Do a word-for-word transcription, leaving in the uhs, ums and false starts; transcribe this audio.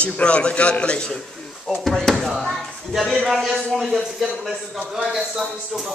You, brother. God bless you. Oh, praise God. Did anybody else want to get, get a blessing? God, I got something still.